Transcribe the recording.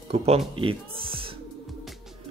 Coupon, it's